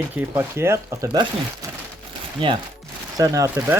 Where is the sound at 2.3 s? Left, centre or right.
Centre.